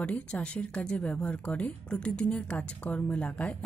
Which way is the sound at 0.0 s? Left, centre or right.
Centre.